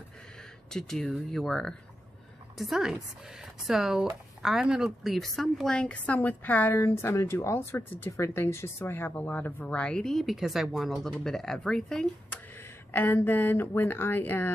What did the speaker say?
To do your designs. So I'm going to leave some blank, some with patterns. I'm going to do all sorts of different things just so I have a lot of variety because I want a little bit of everything. And then when I am